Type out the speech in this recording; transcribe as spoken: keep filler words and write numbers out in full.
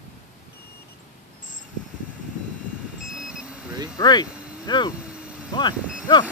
Three. Three, two, one, go.